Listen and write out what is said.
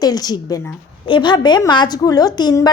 তেল ছিটবে না। এভাবে মাছগুলো তিনবার।